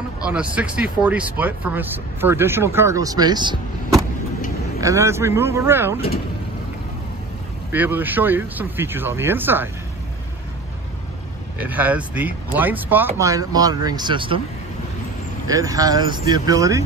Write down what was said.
On a 60-40 split for additional cargo space. And then as we move around, be able to show you some features on the inside. It has the blind spot monitoring system. It has the ability